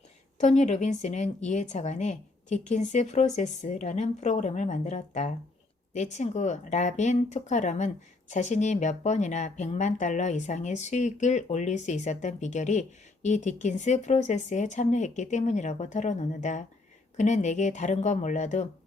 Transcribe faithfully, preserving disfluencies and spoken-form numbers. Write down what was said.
토니 로빈스는 이에 착안해 디킨스 프로세스라는 프로그램을 만들었다. 내 친구 라빈 투카람은 자신이 몇 번이나 백만 달러 이상의 수익을 올릴 수 있었던 비결이 이 디킨스 프로세스에 참여했기 때문이라고 털어놓는다. 그는 내게 다른 건 몰라도